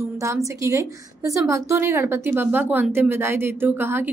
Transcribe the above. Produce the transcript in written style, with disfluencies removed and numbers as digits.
धूमधाम से की गई, जिसमें भक्तों ने गणपति बप्पा को अंतिम विदाई देते हुए कहा कि।